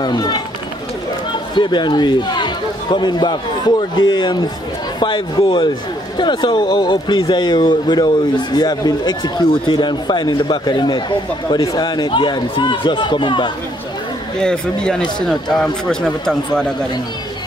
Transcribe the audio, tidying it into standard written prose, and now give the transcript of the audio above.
Fabian Reid coming back, 4 games, 5 goals. Tell us how pleased are you with how you have been executed and finding the back of the net for this Arnett Gardens team just coming back. Yeah, if you be honest, you know, first I have to thank Father God, you know.